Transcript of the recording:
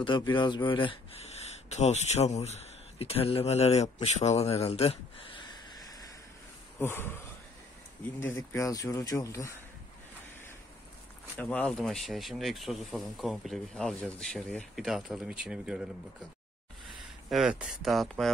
Da biraz böyle toz, çamur, bir terlemeler yapmış falan herhalde. Oh. İndirdik, biraz yorucu oldu. Ama aldım aşağıya. Şimdi egzozu falan komple bir alacağız dışarıya. Bir dağıtalım, içini bir görelim bakalım. Evet, dağıtmaya